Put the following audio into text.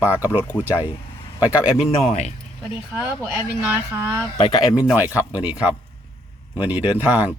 ป่ากับรถคู่ใจ ไปกับแอดมินน้อย สวัสดีครับผมแอดมินน้อยครับ ไปกับแอดมินน้อยครับมื้อนี้ครับ มื้อนี้เดินทาง